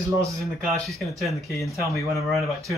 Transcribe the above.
Loz is in the car. She's going to turn the key and tell me when I'm around about two.